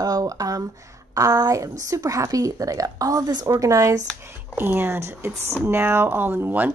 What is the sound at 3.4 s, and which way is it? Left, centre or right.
Speech, right.